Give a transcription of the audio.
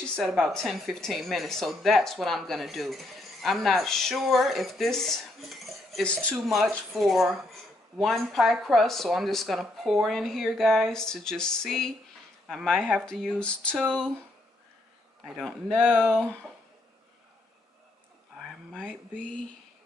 She said about 10-15 minutes, so that's what I'm gonna do. I'm not sure if this is too much for one piecrust, so I'm just gonna pour in here, guys, to just see. I might have to use two. I don't know. I might be.